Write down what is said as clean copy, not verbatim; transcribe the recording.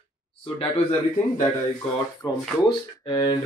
So that was everything that I got from Toast, and